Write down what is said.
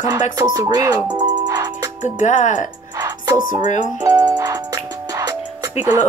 Come back so surreal. Good God, so surreal. Speak a little.